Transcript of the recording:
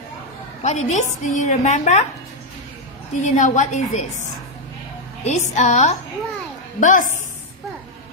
What is this? Do you remember? Do you know what is this? It's a bus.